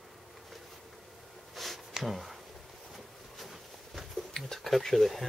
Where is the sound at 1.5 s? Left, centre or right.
Centre.